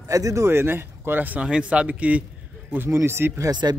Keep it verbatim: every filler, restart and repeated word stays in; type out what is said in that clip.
É de doer, né? O coração. A gente sabe que os municípios recebem.